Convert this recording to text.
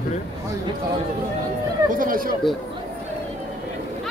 그래요? 아, 이거 다 고생하시오. 네.